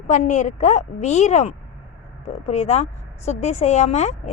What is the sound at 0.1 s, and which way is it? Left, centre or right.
Speech, left.